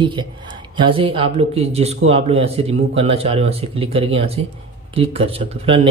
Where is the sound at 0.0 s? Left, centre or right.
Centre.